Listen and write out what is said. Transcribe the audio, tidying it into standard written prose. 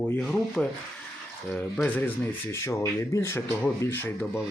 Групи. Без різниці, чого є більше, того більше й додаю.